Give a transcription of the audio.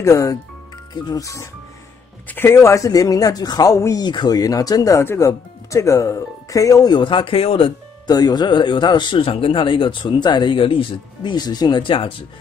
个就是 KO 还是联名，那就毫无意义可言啊！真的，这个 KO 有它 KO 的有时候有它的市场跟它的一个存在的一个历史性的价值。